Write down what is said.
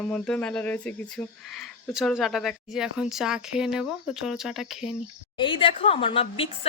মধ্যেও মেলা রয়েছে কিছু। তো চলো চাটা দেখ, যে এখন চা খেয়ে নেবো। তো চলো চাটা খেয়ে নিই। এই দেখো আমার মা বিগ।